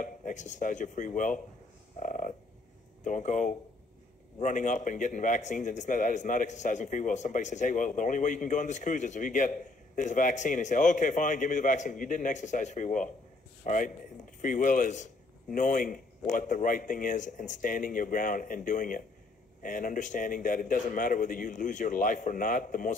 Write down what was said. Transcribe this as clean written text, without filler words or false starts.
Exercise your free will. Don't go running up and getting vaccines, and that is not exercising free will. Somebody says, hey, well, the only way you can go on this cruise is if you get this vaccine. And say, okay, fine, give me the vaccine. You didn't exercise free will. All right? Free will is knowing what the right thing is and standing your ground and doing it, and understanding that it doesn't matter whether you lose your life or not. The most